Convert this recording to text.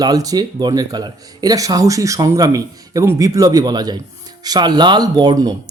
লালচে বর্ণের কালার। এরা সাহসী, সংগ্রামী এবং বিপ্লবী বলা যায়। লাল বর্ণ।